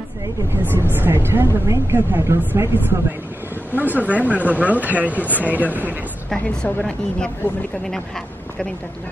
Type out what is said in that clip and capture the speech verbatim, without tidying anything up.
Side, you can see the Sky Tower, the main cathedral, Svetitskhoveli. Most of them are the World Heritage Site of UNESCO. Dahil sobrang init, bumili kami ng hat. Kaming tatlo.